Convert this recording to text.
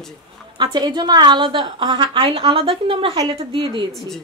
আচ্ছা, এই জন্য আলাদা আলাদা কিন্তু আমরা হাইলাইটার দিয়ে দিয়েছি।